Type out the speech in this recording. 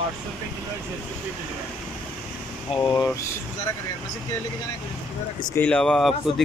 800 रुपये किलो है, 600 रुपये किलो है। और इसके अलावा आपको।